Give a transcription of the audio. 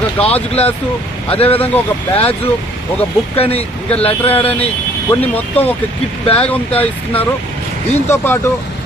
ఒక గాజు గ్లాసు, అదేవిధంగా ఒక బ్యాజు, ఒక బుక్ అని, ఇంకా లెటర్ యాడ్ అని కొన్ని మొత్తం ఒక కిట్ బ్యాగ్ అంతా ఇస్తున్నారు. దీంతో పాటు